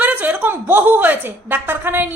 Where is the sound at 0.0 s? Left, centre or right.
Right.